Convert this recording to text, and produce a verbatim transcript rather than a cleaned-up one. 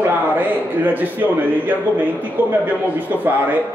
La gestione degli argomenti come abbiamo visto fare.